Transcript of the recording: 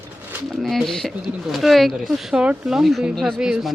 মানে কিন্তু একটু শর্ট লং দুইভাবে ইউজ।